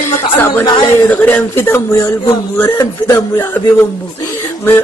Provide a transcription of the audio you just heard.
صعبان عليا، ده غرقان في دمه يا قلب امه، غرقان في دمه يا حبيب امه.